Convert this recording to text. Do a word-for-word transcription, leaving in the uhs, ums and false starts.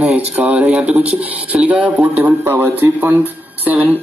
का। और यहाँ पे कुछ लिखा है portable power three point seven.